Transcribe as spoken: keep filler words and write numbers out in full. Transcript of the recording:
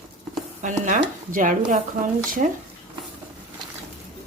અને ના જાડું રાખવાનું છે.